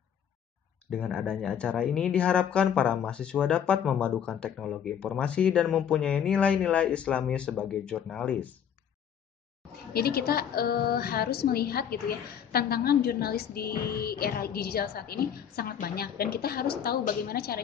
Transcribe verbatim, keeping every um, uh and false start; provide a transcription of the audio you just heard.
Dengan adanya acara ini diharapkan para mahasiswa dapat memadukan teknologi informasi dan mempunyai nilai-nilai Islami sebagai jurnalis. Jadi kita e, harus melihat gitu ya, tantangan jurnalis di era digital saat ini sangat banyak dan kita harus tahu bagaimana cara.